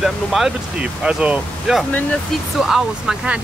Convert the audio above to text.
Im Normalbetrieb, also ja. Zumindest sieht es so aus. Man kann